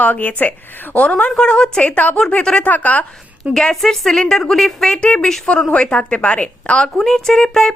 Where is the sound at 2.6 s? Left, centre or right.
Left.